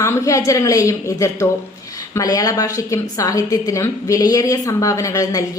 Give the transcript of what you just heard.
സാമൂഹ്യാചാരങ്ങളെയും എതിർത്തു. മലയാള ഭാഷയ്ക്കും സാഹിത്യത്തിനും വിലയേറിയ സംഭാവനകൾ നൽകി.